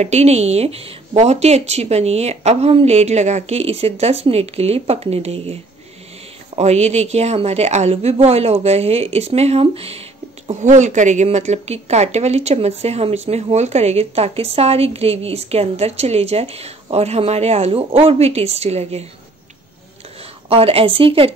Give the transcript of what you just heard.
फटी नहीं है, बहुत ही अच्छी बनी है। अब हम लेड लगा के इसे 10 मिनट के लिए पकने देंगे। और ये देखिए हमारे आलू भी बॉईल हो गए हैं। इसमें हम होल करेंगे, मतलब कि कांटे वाली चम्मच से हम इसमें होल करेंगे ताकि सारी ग्रेवी इसके अंदर चले जाए और हमारे आलू और भी टेस्टी लगे। और ऐसे ही कर।